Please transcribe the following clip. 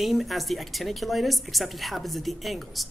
Same as the actinic cheilitis, except it happens at the angles.